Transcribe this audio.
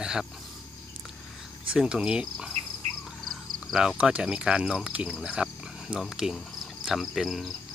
นะครับ ซึ่งตรงนี้ เราก็จะมีการโน้มกิ่งนะครับโน้มกิ่งทำเป็น